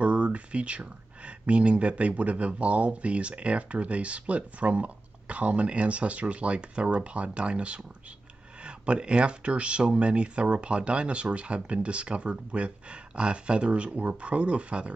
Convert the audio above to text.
Bird feature, meaning that they would have evolved these after they split from common ancestors like theropod dinosaurs. But after so many theropod dinosaurs have been discovered with feathers or protofeathers,